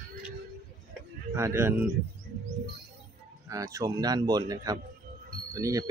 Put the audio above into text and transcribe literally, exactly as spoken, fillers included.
พาเดิน ชมด้านบนนะครับ ตัวนี้จะ